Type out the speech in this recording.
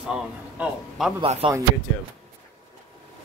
Phone. Oh, I'm about phone YouTube.